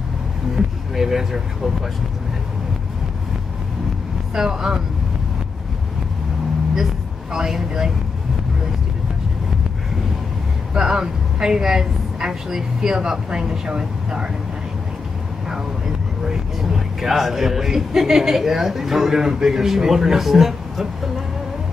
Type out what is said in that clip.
Maybe answer a couple of questions. So, this is probably gonna be like a really stupid question, but how do you guys actually feel about playing the show with The Art of Dying? Like, how is it? Great. Oh my god! Yeah, I think we're gonna have a bigger show. One more step up the ladder.